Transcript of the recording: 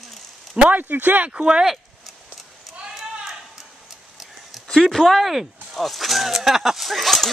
Mike, you can't quit! Keep playing! Oh, crap.